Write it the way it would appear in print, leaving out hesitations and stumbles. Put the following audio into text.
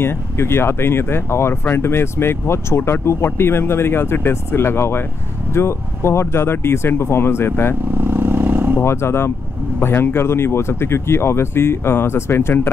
है क्योंकि आता ही नहीं थे। और फ्रंट में इसमें एक बहुत छोटा 240 mm का मेरे ख्याल से डिस्क लगा हुआ है, जो बहुत ज़्यादा डिसेंट परफॉर्मेंस देता है। बहुत ज़्यादा भयंकर तो नहीं बोल सकते क्योंकि ऑब्वियसली सस्पेंशन।